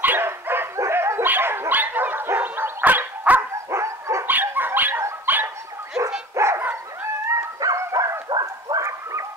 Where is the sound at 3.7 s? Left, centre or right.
Right.